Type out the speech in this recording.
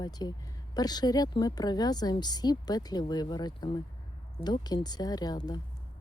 Перший ряд ми пров'язуємо всі петлі виворотнями до кінця ряда.